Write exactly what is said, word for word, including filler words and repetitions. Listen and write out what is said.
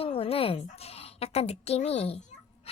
친구는 약간 느낌이.